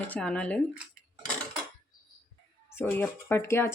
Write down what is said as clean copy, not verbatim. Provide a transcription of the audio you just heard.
Channel. So ఎప్పటికీ ఆ